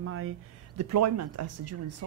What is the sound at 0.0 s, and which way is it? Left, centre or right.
A woman's voice, right.